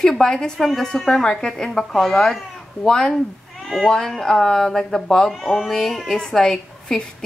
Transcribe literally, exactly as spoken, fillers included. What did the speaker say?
If you buy this from the supermarket in Bacolod, one, one uh, like the bulb only is like fifty.